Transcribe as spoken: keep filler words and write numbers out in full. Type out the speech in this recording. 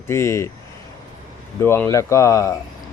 ที่ ดวงแล้วก็